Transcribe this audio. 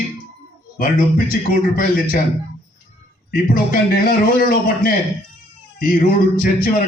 వారిని ఒప్పించి ₹1 కోటి తెచ్చాను. ఇప్పుడు ఒక నెల రోజుల లోపట్నే ఈ రోడ్డు చర్చి వరకు.